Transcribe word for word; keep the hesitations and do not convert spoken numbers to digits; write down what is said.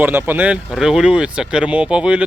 Приборна панель, регулюється кермо по виліту.